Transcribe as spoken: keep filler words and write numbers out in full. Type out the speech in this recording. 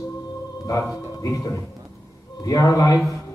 But victory. We are alive.